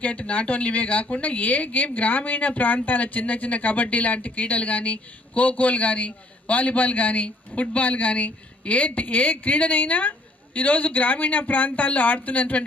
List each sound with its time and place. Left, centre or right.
0.0 s speech: left